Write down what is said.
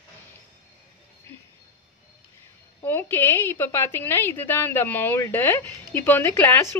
Okay, இப்போ பார்த்தீங்கன்னா இதுதான் அந்த மவுல்டு. இப்போ வந்து கிளாஸ்